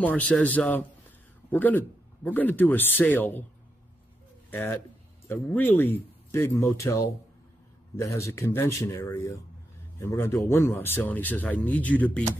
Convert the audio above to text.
Omar says, we're gonna do a sale at a really big motel that has a convention area, and we're going to do a WinRAR sale. And he says, I need you to be